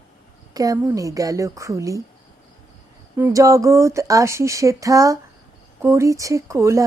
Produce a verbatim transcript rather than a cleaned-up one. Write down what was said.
কেমনে গেল খুলি। জগৎ আসি সেথা করিছে কোলা।